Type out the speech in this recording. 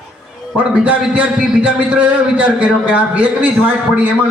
પણ બીજા વિદ્યાર્થી, બીજા મિત્રોએ એવો વિચાર કર્યો કે આ એકની જ વાઈટ પડી એમાં.